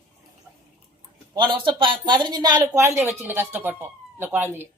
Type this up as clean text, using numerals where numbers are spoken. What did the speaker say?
போன வருஷம் 15 நாள் குழந்தைய வச்சுக்கின்னு கஷ்டப்பட்டோம் இந்த குழந்தைய.